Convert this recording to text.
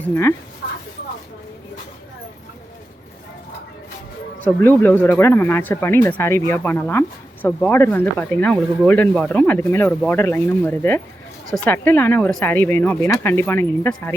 So blue ப்ளவுஸோட கூட நம்ம மேட்சப் பண்ணி இந்த சாரீ வியர் பண்ணலாம். ஸோ பார்டர் வந்து பார்த்தீங்கன்னா உங்களுக்கு கோல்டன் பார்டரும் அதுக்கு மேலே ஒரு பார்டர் லைனும் வருது. ஸோ சட்டிலான ஒரு சாரீ வேணும் அப்படின்னா கண்டிப்பாக நீங்கள் இந்த சாரீ.